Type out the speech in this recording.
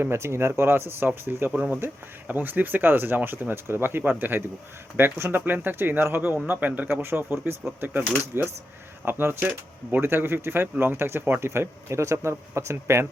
Matching inner করা আছে soft silk কাপড়ের মধ্যে এবং স্লিভসে কাজ আছে জামার সাথে ম্যাচ করে। বাকি পার্ট দেখাই দিব। ব্যাক পোর্শনটা প্লেন থাকছে, ইনার হবে ওড়না, প্যান্টের কাপড় সহ 4 পিস প্রত্যেকটা ড্রেস ভিউয়ার্স। আপনার হচ্ছে বডি থাকবে 55, লং থাকছে 45। এটা হচ্ছে আপনার পাচ্ছেন প্যান্ট।